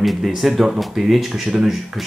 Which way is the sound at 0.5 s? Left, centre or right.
Centre.